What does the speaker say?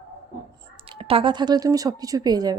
টাকা থাকলে তুমি সব কিছু পেয়ে যাবে।